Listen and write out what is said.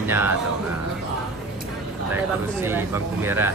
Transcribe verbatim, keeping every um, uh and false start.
Nya tu. Ha. Kedai kerusi bangku merah.